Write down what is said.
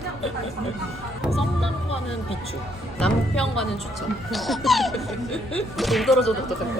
썸남과는 비추, 남편과는 추천. 돈 떨어져도 어떡할 거야.